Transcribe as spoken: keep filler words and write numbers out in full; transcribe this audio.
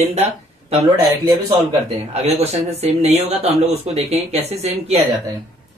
था तो हम लोग डायरेक्टली अभी सॉल्व करते हैं। अगले क्वेश्चन से सेम नहीं होगा तो हम लोग उसको देखेंगे कैसे सेम किया जाता है।